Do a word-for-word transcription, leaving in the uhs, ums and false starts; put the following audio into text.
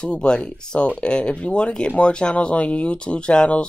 TubeBuddy. So if you want to get more channels on your YouTube channels,